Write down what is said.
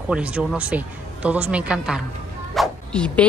Mejores, yo no sé, todos me encantaron. Y ve.